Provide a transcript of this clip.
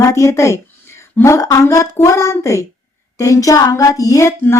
येतंय. मग अंगात कोण आणतंय? त्यांच्या अंगात येत.